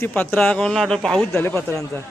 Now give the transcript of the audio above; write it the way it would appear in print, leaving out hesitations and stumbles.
ती पत्रा कोणाला पाऊस झाले पत्रांचा.